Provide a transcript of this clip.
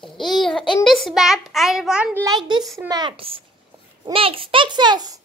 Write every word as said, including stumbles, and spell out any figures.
In this map, I want like this maps. Next, Texas.